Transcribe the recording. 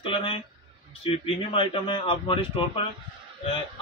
Colour हैं, premium item है। आप हमारे स्टोर पर।